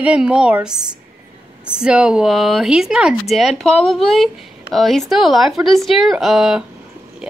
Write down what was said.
Morse. So, he's not dead, probably. He's still alive for this year. Yeah.